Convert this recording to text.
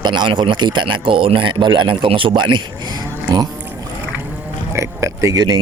Tanaw na ko, nakita na ko, o nabalaan ko nga suba ni. Oh. Kay perti gyud ning.